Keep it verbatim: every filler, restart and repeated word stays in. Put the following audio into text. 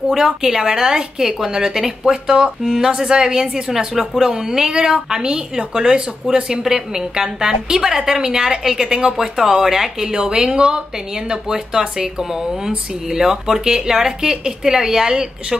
Oscuro, que la verdad es que cuando lo tenés puesto no se sabe bien si es un azul oscuro o un negro. A mí los colores oscuros siempre me encantan. Y para terminar, el que tengo puesto ahora, que lo vengo teniendo puesto hace como un siglo, porque la verdad es que este labial yo